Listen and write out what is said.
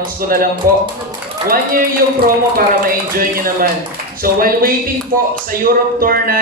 Ko na lang po. One year yung promo para ma-enjoy nyo naman. So while waiting po sa Europe tour na.